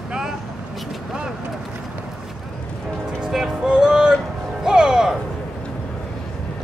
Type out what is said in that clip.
Two steps forward, forward.